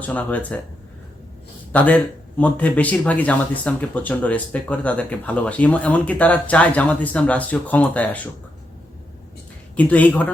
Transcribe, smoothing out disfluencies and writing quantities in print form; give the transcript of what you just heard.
আলোচনা হয়েছে, তাদের মধ্যে বেশিরভাগই জামাত ইসলামকে প্রচন্ড রেসপেক্ট করে, তাদেরকে ভালোবাসে, এমনকি তারা চায় জামাত ইসলাম রাষ্ট্রীয় ক্ষমতায় আসুক। কিন্তু এই ঘটনা।